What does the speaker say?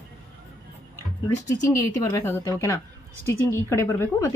ನೋಡಿ, ಸ್ಟಿಚಿಂಗ್ ಈ ರೀತಿ ಬರಬೇಕಾಗುತ್ತೆ, ಓಕೆನಾ? ಸ್ಟಿಚಿಂಗ್ ಈ ಕಡೆ ಬರಬೇಕು ಮತ್ತು.